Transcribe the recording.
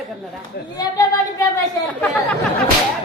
நீ எப்படி பாட்டி பேப்பர்.